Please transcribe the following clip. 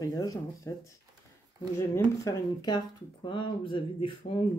En fait. Donc j'aime bien pour faire une carte ou quoi, vous avez des fonds.